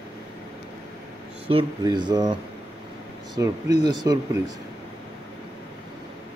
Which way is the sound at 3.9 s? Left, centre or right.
Centre.